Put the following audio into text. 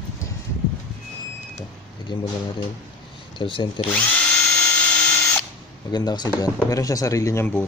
Ito, lagyan muna natin. Self-centering. Maganda kasi dyan. Meron siya sarili niyang butas.